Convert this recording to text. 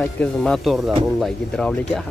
8 motorlar, rullar gidravlika.